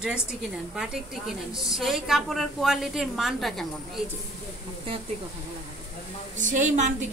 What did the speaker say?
ড্রেসটি কিনেন, বাটিকটি কিনেন, সেই কাপড়ের কোয়ালিটির মানটা কেমন, এই যে হাতে হাতে কথা বলা, সেই মানটি।